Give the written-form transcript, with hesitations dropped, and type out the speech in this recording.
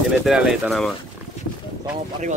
Tiene tres aletas nada más. Vamos para arriba.